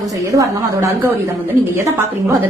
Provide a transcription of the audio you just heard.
சரி, எதுவா இருந்தாலும் அதோட அல்கோரிதம் வந்து நீங்க எதை பாக்குறீங்களோ அதை.